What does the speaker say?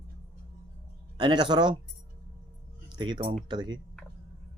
আয়নাটা সরাও, দেখি তোমার মুখটা দেখি।